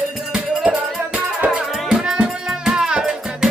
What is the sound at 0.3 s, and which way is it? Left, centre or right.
Music, right.